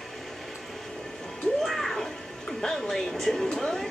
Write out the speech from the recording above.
Wow! Only two more.